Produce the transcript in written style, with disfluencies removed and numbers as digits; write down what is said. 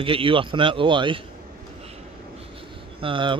Get you up and out of the way.